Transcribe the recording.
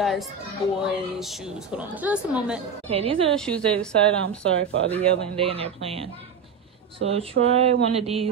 Guys, boys' shoes. Hold on just a moment. Okay, these are the shoes they decided. I'm sorry for all the yelling. They in there playing. So try one of these.